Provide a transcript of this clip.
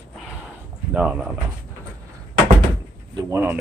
No, no, no. The one on